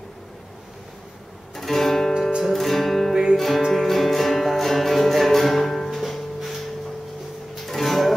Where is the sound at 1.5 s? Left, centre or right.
Centre.